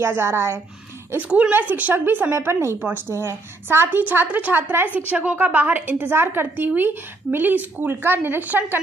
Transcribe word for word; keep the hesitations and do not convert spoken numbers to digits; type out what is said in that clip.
किया जा रहा है। स्कूल में शिक्षक भी समय पर नहीं पहुंचते हैं। साथ ही छात्र छात्राएं शिक्षकों का बाहर इंतजार करती हुई मिली। स्कूल का निरीक्षण करने।